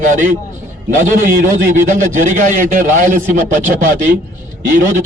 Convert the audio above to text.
కానీ నదులు ఈ రోజు ఈ విధంగా జరిగాయి అంటే రాయలసీమ పక్షపాతి. ఈ రోజు.